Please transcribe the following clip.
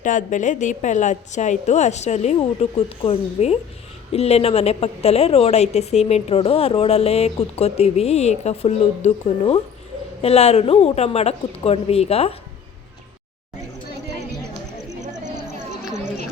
ಆದಮೇಲೆ ದೀಪ ಎಲ್ಲ ಹಚ್ಚಾಯಿತು. ಅಷ್ಟರಲ್ಲಿ ಊಟಕ್ಕೆ ಕೂತ್ಕೊಂಡ್ವಿ. ಇಲ್ಲೇ ನಮ್ಮ ಮನೆ ಪಕ್ಕದಲ್ಲೇ ರೋಡ್ ಐತೆ, ಸಿಮೆಂಟ್ ರೋಡು. ಆ ರೋಡಲ್ಲೇ ಕೂತ್ಕೋತೀವಿ ಈಗ ಫುಲ್ ಉದ್ದಕ್ಕೂ. ಎಲ್ಲರೂ ಊಟ ಮಾಡೋಕೆ ಕೂತ್ಕೊಂಡ್ವಿ ಈಗ.